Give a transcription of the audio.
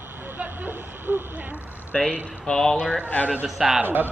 Stay taller out of the saddle.